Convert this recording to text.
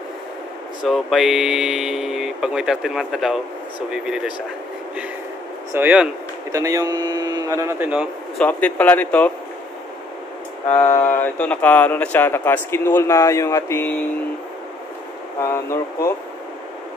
So by pag may 13 month na daw, so bibili na siya. So yun, ito na yung ano natin, no. So update pala nito. Ito naka ano na siya, naka skin wall na yung ating Norco.